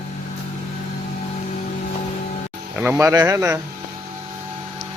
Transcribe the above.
અને અમારે હે ને.